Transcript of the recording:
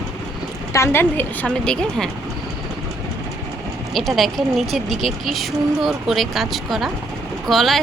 টান দেন সামনের দিকে। হ্যাঁ, এটা দেখেন নিচের দিকে কি সুন্দর করে কাজ করা, গলায়।